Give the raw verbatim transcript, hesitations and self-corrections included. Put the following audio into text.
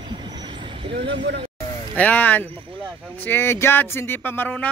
Ayan. Si Judge hindi pa marunong.